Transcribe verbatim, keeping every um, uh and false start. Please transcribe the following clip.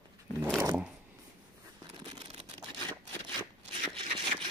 No.